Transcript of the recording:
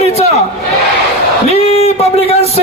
Republican.